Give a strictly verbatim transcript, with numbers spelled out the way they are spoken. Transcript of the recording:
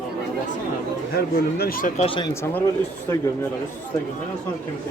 Baksana, her bölümden işte kaç tane insanlar böyle üst üste gömüyorlar, üst üste gömüyorlar, sonra kemikleri.